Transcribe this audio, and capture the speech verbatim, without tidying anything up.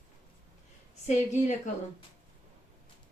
Sevgiyle kalın.